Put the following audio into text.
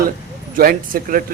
Joint secretary.